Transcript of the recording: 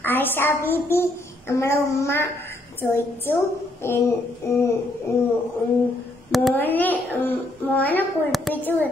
ആയിഷ ബീബി നമ്മളെ ഉമ്മ ചോദിച്ചു, മോനെ കുളിപ്പിച്ചു.